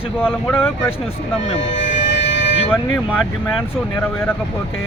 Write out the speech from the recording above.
వాళ్ళని కూడా ప్రశ్నిస్తున్నాం మేము. ఇవన్నీ మా డిమాండ్స్ నెరవేరకపోతే.